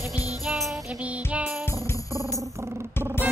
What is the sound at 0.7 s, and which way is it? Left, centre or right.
Music, right.